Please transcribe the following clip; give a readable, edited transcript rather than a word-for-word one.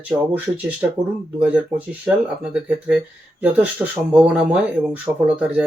অবশ্যই চেষ্টা করুন। 2025 সাল আপনাদের ক্ষেত্রে যথেষ্ট সম্ভাবনাময় এবং সফলতার জায়গা।